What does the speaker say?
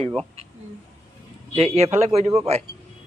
লাগিব। এইফালে কৰি দিব পাৰে।